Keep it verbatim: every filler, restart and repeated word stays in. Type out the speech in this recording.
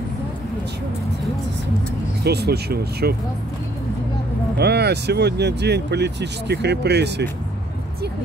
Что случилось? Что? А, сегодня день политических репрессий. Тихо.